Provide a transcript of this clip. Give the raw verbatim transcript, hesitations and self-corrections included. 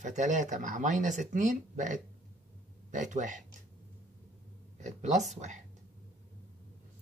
فتلاتة مع minus اتنين بقت بقت واحد، بقت plus واحد.